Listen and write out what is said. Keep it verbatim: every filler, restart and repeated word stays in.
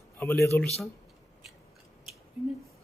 Ameliyat olursan? Bilmem.